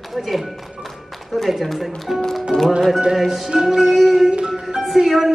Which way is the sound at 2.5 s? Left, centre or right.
Left.